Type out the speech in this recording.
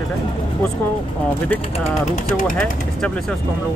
है उसको विधिक रूप से वो है एस्टेब्लिश है, उसको हम लोग।